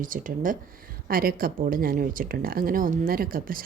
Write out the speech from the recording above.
ഒഴിച്ചിട്ടുണ്ട്. അര കപ്പോട് ഞാൻ ഒഴിച്ചിട്ടുണ്ട്. അങ്ങനെ 1.5 കപ്പ്.